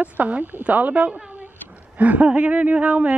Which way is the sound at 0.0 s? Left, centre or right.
Right.